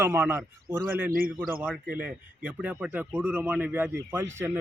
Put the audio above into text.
ஆனார். ஒருவேளை நீங்கள் கூட வாழ்க்கையிலே எப்படியாப்பட்ட கொடூரமான வியாதி, பல்ஸ் என்ன.